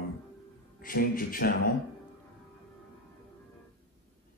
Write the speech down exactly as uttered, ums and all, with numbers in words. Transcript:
Change the channel.